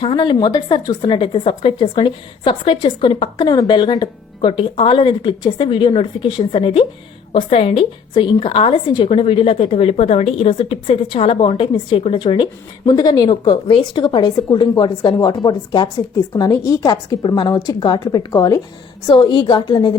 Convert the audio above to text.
ఛానల్ని మొదటిసారి చూస్తున్నట్టయితే సబ్స్క్రైబ్ చేసుకోండి. సబ్స్క్రైబ్ చేసుకొని పక్కనే ఉన్న బెల్ గంట కొట్టి ఆల్ అనేది క్లిక్ చేస్తే వీడియో నోటిఫికేషన్స్ అనేది వస్తాయండి. సో ఇంకా ఆలస్యం చేయకుండా వీడియోలోకి అయితే వెళ్ళిపోదామండి. ఈరోజు టిప్స్ అయితే చాలా బాగుంటాయి, మిస్ చేయకుండా చూడండి. ముందుగా నేను ఒక వేస్ట్గా పడేసి cool drink bottles కానీ water bottles caps అయితే తీసుకున్నాను. ఈ క్యాప్స్కి ఇప్పుడు మనం వచ్చి ఘాట్లు పెట్టుకోవాలి. సో ఈ ఘాట్లు అనేది